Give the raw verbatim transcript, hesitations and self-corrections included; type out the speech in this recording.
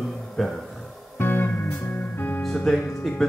Berg. Ze denkt, ik ben.